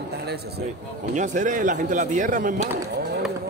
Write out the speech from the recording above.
Sí. Coño, hacer la gente de la tierra, mi hermano.